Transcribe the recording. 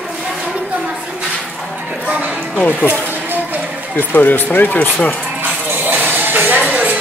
Ну, вот тут история строительства.